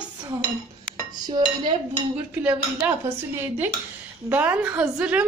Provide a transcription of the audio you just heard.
Musun? Şöyle bulgur pilavıyla fasulye yedik. Ben hazırım.